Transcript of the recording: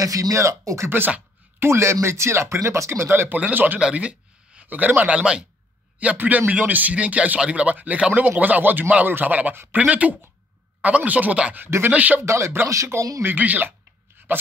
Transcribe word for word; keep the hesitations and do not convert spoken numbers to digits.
Infirmières là, occupez ça. Tous les métiers là, prenez parce que maintenant les Polonais sont en train d'arriver. Regardez en Allemagne. Il y a plus d'un million de Syriens qui sont arrivés là-bas. Les Camerounais vont commencer à avoir du mal avec le travail là-bas. Prenez tout. Avant que ne soit trop tard. Devenez chef dans les branches qu'on néglige là. Parce